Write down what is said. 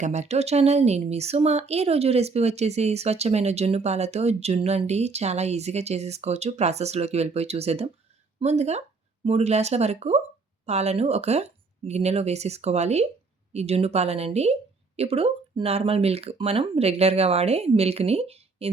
Come back to our channel. నేను మీ సుమ. ఈరోజు recipe వచ్చేసి స్వచ్ఛమైన జున్ను పాలతో జున్ను అండి. చాలా ఈజీగా చేసేసుకోవచ్చు. ప్రాసెస్లోకి వెళ్ళిపోయి చూసేద్దాం. ముందుగా 3 గ్లాసుల వరకు పాలను ఒక గిన్నెలో వేసేసుకోవాలి. ఈ జున్ను పాలనండి. ఇప్పుడు నార్మల్ మిల్క్, మనం రెగ్యులర్గా వాడే మిల్క్ని.